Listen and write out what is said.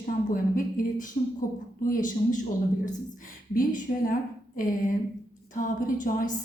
Bu yana bir iletişim kopukluğu yaşamış olabilirsiniz. Bir şeyler tabiri caizse.